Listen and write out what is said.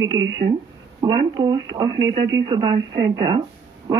Communication, one post of Netaji Subhash Center,